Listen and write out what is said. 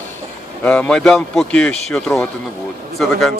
Майдан поки що трогати не будуть. Це така.